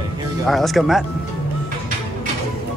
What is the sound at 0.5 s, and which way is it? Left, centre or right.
Speech, centre.